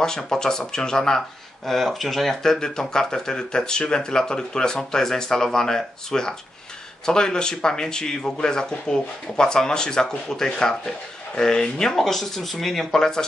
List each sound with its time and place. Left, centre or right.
0.0 s speech: centre
1.7 s speech: centre
11.9 s speech: centre